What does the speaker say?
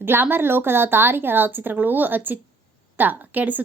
Glamour ಲೋಕದ ತಾರೆಯರ ಚಿತ್ರಗಳು ಚಿತ್ತ ಕೆಡಿಸುತ್ತಿವೆ.